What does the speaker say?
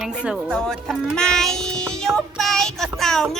ยังโสด โสดทำไม อยู่ไปก็เศร้าเหง